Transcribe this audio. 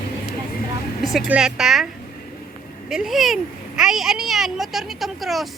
Bisikleta? Bilhin. Ay, ano yan? Motor ni Tom Cruise.